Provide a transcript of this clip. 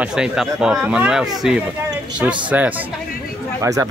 Nós tem Itapipoca, Manuel Silva, sucesso. Faz a